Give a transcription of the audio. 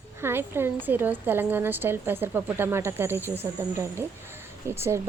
Hi friends, ఈరోజు Telangana style పెసరపప్పు టమాటా curry చూసేద్దాం రండి. ఇటు సైడ్.